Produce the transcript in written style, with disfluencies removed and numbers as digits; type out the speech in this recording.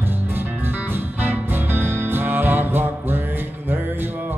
My alarm clock ring, there you are.